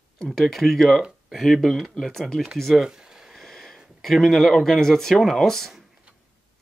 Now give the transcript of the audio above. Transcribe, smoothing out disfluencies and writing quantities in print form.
Und der Krieger hebeln letztendlich diese kriminelle Organisation aus.